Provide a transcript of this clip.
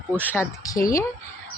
প্রসাদ খেয়ে।